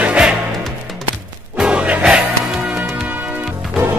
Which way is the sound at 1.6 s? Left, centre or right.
Centre.